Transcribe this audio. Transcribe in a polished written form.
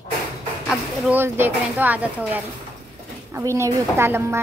अब रोज़ देख रहे हैं तो आदत हो जा रही। अब इन्हें भी उतना लंबा।